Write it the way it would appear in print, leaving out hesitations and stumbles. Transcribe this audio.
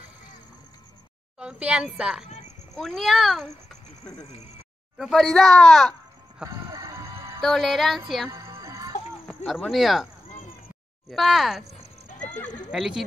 Confianza. Unión. Prosperidad. Tolerancia. Armonía. Paz. Felicidad.